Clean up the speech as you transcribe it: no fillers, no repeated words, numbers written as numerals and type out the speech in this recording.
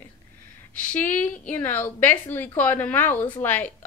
She, you know, basically called him out, was like,